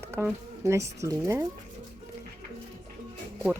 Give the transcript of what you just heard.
Настільне.